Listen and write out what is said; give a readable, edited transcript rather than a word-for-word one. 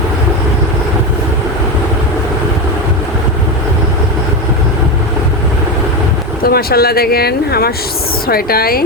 তো মাশাআল্লাহ দেখেন আমার 6টায়।